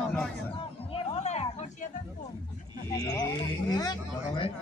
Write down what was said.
Drodze. I gotowy?